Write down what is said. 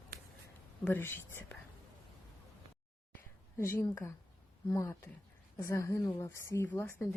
Бережіть себе. Жінка, мати, загинула в свій власний.